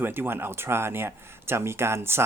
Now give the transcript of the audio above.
21 Ultra เนี่ยจะมีการใส่